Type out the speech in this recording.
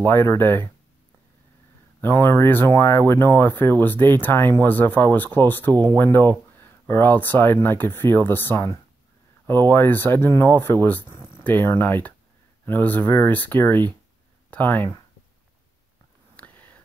Light or day. The only reason why I would know if it was daytime was if I was close to a window or outside and I could feel the sun. Otherwise, I didn't know if it was day or night, and it was a very scary time.